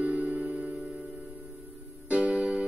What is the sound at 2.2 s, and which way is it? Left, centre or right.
Music, right.